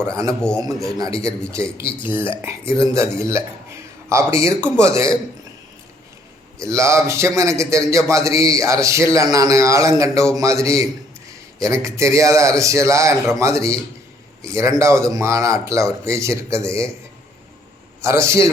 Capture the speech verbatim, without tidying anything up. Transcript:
ஒரு அனுபவம் இந்த நடிகர் விஜய்க்கு இல்லை, இருந்தது இல்லை. அப்படி இருக்கும்போது எல்லா விஷயமும் எனக்கு தெரிஞ்ச மாதிரி, அரசியலில் நான் ஆழங்கண்ட மாதிரி, எனக்கு தெரியாத அரசியலா என்ற மாதிரி இரண்டாவது மாநாட்டில் அவர் பேசியிருக்கிறது அரசியல்.